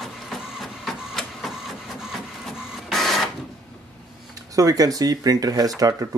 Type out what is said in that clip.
So we can see printer has started to